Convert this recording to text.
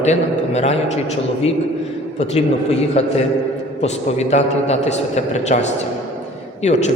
Родина, помираючий чоловік, потрібно поїхати посповідати і дати святе причастя. І, очевидно,